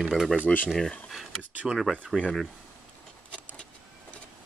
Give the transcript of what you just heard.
By the resolution here. It's 200 by 300.